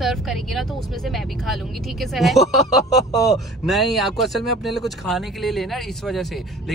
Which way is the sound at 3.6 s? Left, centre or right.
Centre.